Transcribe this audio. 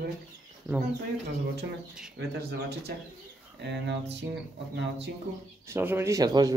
No. No to jutro zobaczymy. Wy też zobaczycie na odcinku. Myślę, możemy dzisiaj otworzyć.